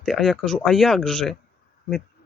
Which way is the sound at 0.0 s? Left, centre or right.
Centre.